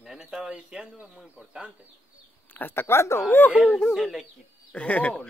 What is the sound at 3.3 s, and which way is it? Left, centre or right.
Speech, left.